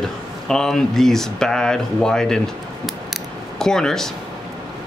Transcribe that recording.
On these bad widened corners.